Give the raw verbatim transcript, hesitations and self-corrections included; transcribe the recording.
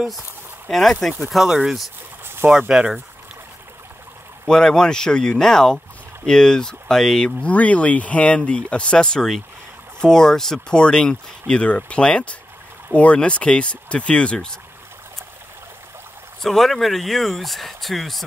And I think the color is far better. What I want to show you now is a really handy accessory for supporting either a plant or, in this case, diffusers. So what I'm going to use to